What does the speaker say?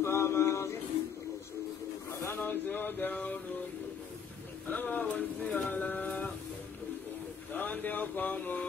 Fama. Ala noo siyo bewolu. Ala maa wolu siyaa la. Sawandiyo koomoo.